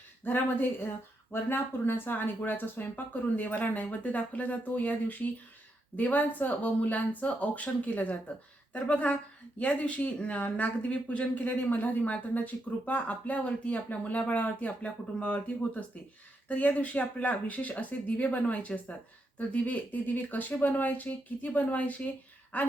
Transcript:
घरामध्ये वरणापूर्णाचा आणि गुळाचा स्वयंपाक करून देवाला नैवेद्य दाखवला जातो. या दिवशी देवांचं व मुलांचं औक्षण केलं जातं. तर बघा, या दिवशी नागदेवी पूजन केल्याने मल्हारी मार्तंडाची कृपा आपल्यावरती, आपल्या मुलाबाळावरती, आपल्या कुटुंबावरती होत असते. तर या दिवशी आपल्याला विशेष असे दिवे बनवायचे असतात. तर ते दिवे कसे बनवायचे, किती बनवायचे आणि